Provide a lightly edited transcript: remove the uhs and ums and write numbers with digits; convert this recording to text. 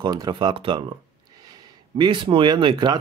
Kontrafaktualno. Mi smo u jednoj kratkoj